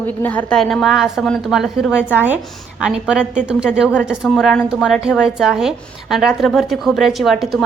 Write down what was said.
विघ्नहर्ताय नमः असं म्हणून तुम्हाला फिरवायचं आहे आणि परत ते तुमच्या देवघराच्या समोर आणून तुम्हाला ठेवायचं आहे. आणि रात्रभर ती खोबऱ्याची वाटी तुम्हाला.